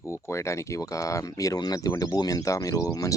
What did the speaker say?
కోయడానికి ఒక మీరు ఉన్నటువంటి భూమి ఎంత, మీరు మనిషి.